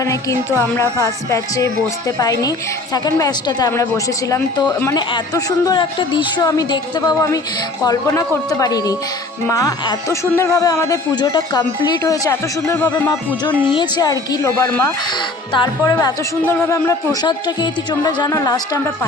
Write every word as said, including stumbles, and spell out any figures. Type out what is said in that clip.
এখানে কিন্তু আমরা ফার্স্ট ব্যাচে বসতে পাইনি, সেকেন্ড ব্যাচটাতে আমরা বসেছিলাম। তো মানে এত সুন্দর একটা দৃশ্য আমি দেখতে পাবো আমি কল্পনা করতে পারিনি। মা এত সুন্দরভাবে আমাদের পুজোটা কমপ্লিট হয়েছে, এত সুন্দরভাবে মা পুজো নিয়েছে আর কি লোবার মা। তারপরেও এত সুন্দরভাবে আমরা প্রসাদটা খেয়েছি। তোমরা জানো লাস্টে আমরা।